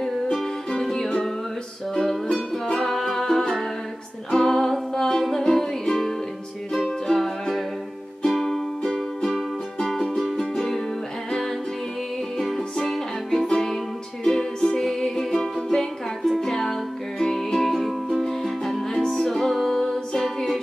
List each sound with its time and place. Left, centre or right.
0.0 s music: centre
17.7 s music: centre